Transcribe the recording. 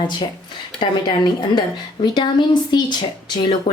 છે. ટામેટાની અંદર vitamin C છે. જે લોકો